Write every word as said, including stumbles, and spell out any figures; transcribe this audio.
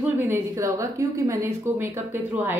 बिल्कुल भी नहीं दिख रहा होगा, क्योंकि मैंने इसको मेकअप के थ्रू हाइड।